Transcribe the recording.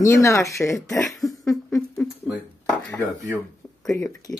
Не наши это. Мы, да, пьем. Крепкий.